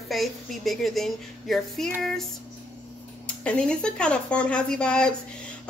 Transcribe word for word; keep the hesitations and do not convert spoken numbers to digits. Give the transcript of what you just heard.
Faith be bigger than your fears. And then these are kind of farmhousey vibes.